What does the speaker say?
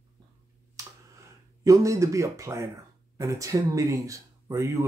You'll need to be a planner and attend meetings where you